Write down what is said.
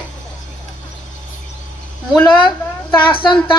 मुलं तासन.